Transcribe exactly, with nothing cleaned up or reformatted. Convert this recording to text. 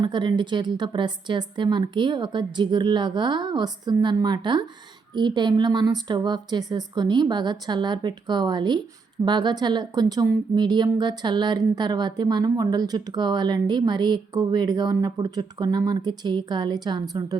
కనుక రెండు చేతులతో ప్రెస్ చేస్తే మనకి ఒక జిగురులాగా వస్తుందన్నమాట. ఈ టైంలో మనం స్టవ్ ఆఫ్ చేసేసుకొని బాగా చల్లారి పెట్టుకోవాలి. బాగా చల్ల కొంచెం మీడియంగా చల్లారిన తర్వాతే మనం ఉండలు చుట్టుకోవాలండి. మరీ ఎక్కువ వేడిగా ఉన్నప్పుడు చుట్టుకున్నా మనకి చెయ్యి కాలే ఛాన్స్ ఉంటుంది.